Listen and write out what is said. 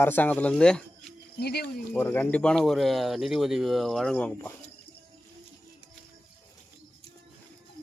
அரசாங்கத்துலேருந்து நிதி உதவி ஒரு கண்டிப்பான ஒரு நிதி உதவி வழங்குவாங்கப்பா.